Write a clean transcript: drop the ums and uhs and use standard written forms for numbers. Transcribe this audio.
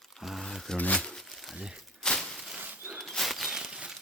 아, 그러네. 아직.